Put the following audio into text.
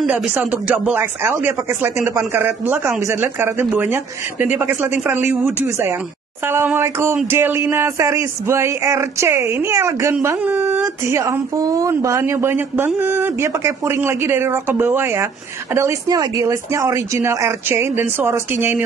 Udah bisa untuk double XL, dia pakai sleting depan karet belakang, bisa dilihat karetnya banyak dan dia pakai sleting friendly wudu sayang. Assalamualaikum, Delina series by RC. Ini elegan banget. Ya ampun, bahannya banyak banget. Dia pakai puring lagi dari rok ke bawah ya. Ada listnya lagi, listnya original RC dan Swarovski-nya ini.